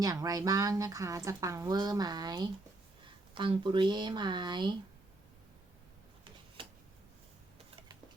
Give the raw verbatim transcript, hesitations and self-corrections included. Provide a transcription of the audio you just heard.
อย่างไรบ้างนะคะ จะปังเวอร์ไหม ปังปุริเย่ไหม